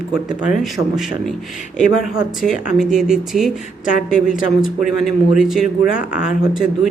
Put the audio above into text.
করতে পারেন, সমস্যা নেই। এবার হচ্ছে আমি দিয়ে দিচ্ছি 4 টেবিল চামচ পরিমাণে মরিচের গুঁড়া আর হচ্ছে 2